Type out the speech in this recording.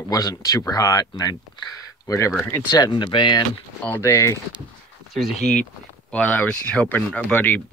It wasn't super hot, and whatever. It sat in the van all day through the heat while I was helping a buddy.